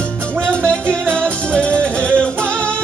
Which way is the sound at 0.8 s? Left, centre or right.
Right.